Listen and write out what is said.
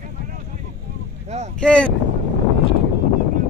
כן.